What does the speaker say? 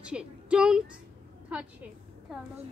It. Don't touch it.